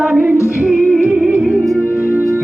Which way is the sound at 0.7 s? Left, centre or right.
Centre.